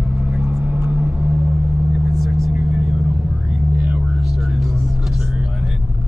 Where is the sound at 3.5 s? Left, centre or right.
Right.